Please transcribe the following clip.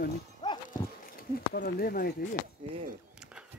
तर ले मागेको थियो कि। ए।